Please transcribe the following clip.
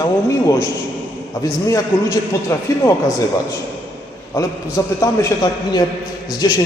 Miłość. A więc my jako ludzie potrafimy okazywać. Ale zapytamy się tak, minie z 10